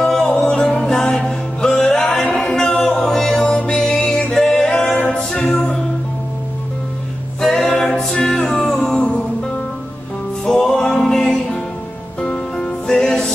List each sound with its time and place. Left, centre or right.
0.0 s music: centre
7.4 s music: centre
10.4 s music: centre